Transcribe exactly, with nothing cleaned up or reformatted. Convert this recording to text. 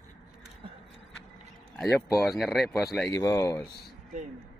Ayo, Bos, ngerik, Bos, lagi, Bos.